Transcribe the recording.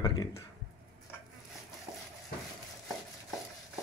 কিন্তু।